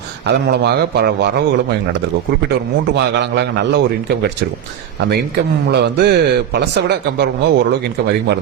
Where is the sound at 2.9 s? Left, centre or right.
Right.